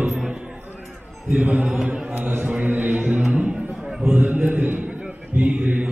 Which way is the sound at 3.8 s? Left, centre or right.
Centre.